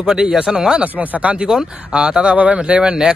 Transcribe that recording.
Pade iasan ong·a, na·simang sakantikon tata bye bye, metlai next.